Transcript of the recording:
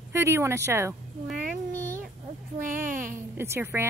Who do you want to show? Mommy, friend. It's your friend.